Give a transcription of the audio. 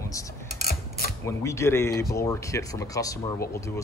When we get a blower kit from a customer, what we'll do